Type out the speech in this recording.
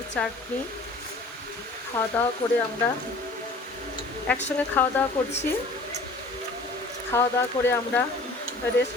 চাটনি। খাওয়া দাওয়া করে আমরা একসঙ্গে খাওয়া দাওয়া করছি। খাওয়া দাওয়া করে আমরা রেস্ট।